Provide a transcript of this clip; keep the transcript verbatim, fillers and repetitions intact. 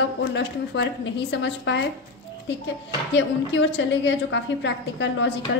और लस्ट में फ़र्क नहीं समझ पाए, ठीक है। ये उनकी ओर चले गए जो काफ़ी प्रैक्टिकल, लॉजिकल।